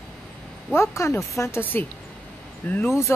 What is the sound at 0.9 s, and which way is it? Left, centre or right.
Speech, left.